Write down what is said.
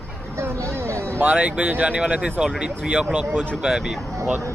12-1 बजे जाने वाले थे, ऑलरेडी 3 o'clock हो चुका है अभी। बहुत।